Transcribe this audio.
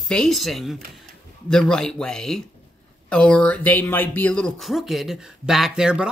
Facing the right way, or they might be a little crooked back there, but